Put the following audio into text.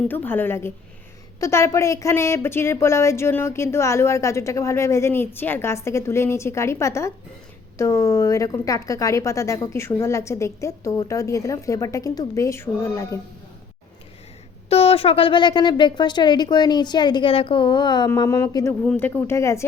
কিন্তু ভালো লাগে। তো তারপরে এখানে চিড়ের পোলাওয়ের জন্য কিন্তু আলু আর গাজরটাকে ভালোভাবে ভেজে নিচ্ছি। আর গাছ থেকে তুলে নিয়েছি কারি পাতা। তো এরকম টাটকা কারি পাতা দেখো কি সুন্দর লাগছে দেখতে, তো ওটাও দিয়ে দিলাম, ফ্লেভারটা কিন্তু বেশ সুন্দর লাগে। তো সকালবেলা এখানে ব্রেকফাস্টটা রেডি করে নিয়েছি। আর এদিকে দেখো মামা কিন্তু ঘুম থেকে উঠে গেছে।